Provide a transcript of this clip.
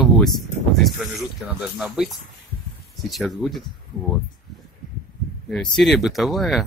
8. Вот здесь в промежутке она должна быть. Сейчас будет. Вот. Серия бытовая.